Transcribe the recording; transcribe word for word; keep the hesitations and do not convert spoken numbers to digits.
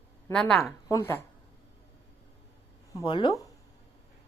না না, কোনটা বলো?